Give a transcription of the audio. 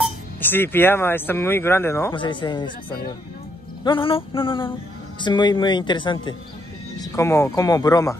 Sí, pijama está muy grande, ¿no? ¿Cómo se dice en español? No, no, no, no, no, no. Es muy, muy interesante. Es como broma.